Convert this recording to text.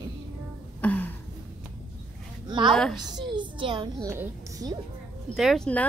Mousie's down here. Cute. There's none.